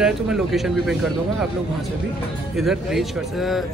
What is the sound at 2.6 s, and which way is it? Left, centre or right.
Speech, centre.